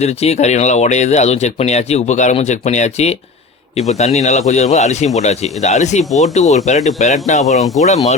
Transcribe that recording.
வெந்துருச்சு, கறி நல்லா உடையுது, அதுவும் செக் பண்ணியாச்சு. உப்பு காரமும் செக் பண்ணியாச்சு. இப்போ தண்ணி நல்லா கொதி வரும்போது அரிசியும் போட்டாச்சு. இந்த அரிசி போட்டு ஒரு பெரட்டு பெரட்டினா அப்புறம் கூட.